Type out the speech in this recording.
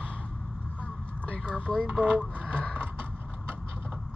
Take our blade bolt.